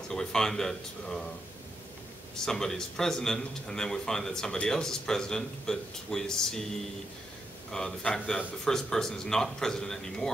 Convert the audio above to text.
So we find that somebody is president, and then we find that somebody else is president, but we see the fact that the first person is not president anymore.